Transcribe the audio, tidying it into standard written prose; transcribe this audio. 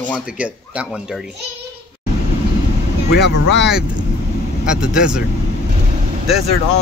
Want to get that one dirty. We have arrived at the desert. Desert all.